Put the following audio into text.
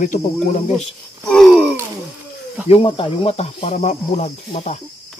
Ito pagkulam guys. Yung mata, para mabulag, mata.